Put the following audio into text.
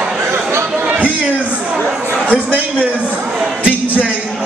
His name is DJ.